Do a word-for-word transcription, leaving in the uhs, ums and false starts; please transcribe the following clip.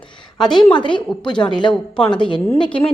அதே மாதிரி உப்பு ஜாடியில் உப்பானது என்றைக்குமே.